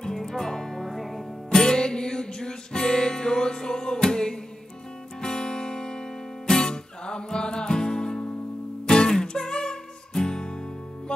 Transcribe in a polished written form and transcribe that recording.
Then you just gave your soul away. I'm gonna.